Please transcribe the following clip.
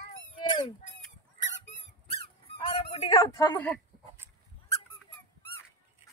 अरे बुढ़िया थम।